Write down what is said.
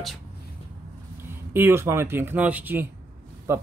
I już mamy piękności.